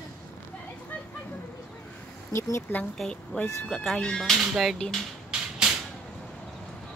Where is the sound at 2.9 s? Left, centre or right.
Centre.